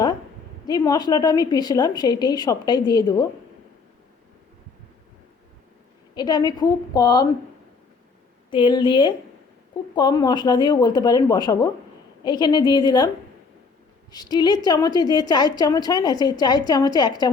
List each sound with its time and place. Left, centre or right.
0.7 s a woman's voice: centre
6.1 s a woman's voice: centre
8.4 s a woman's voice: centre
14.1 s a woman's voice: centre